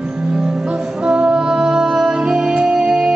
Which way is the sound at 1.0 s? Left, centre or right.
Centre.